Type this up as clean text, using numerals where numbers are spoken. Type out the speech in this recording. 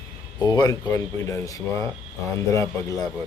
Over કોન્ફિડન્સમાં આંધળા પગલાં ભરે.